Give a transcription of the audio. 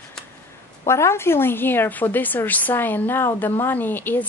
What I'm feeling here for this earth sign now, the money is